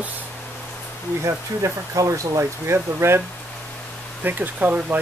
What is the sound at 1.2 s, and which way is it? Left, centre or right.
Speech, right.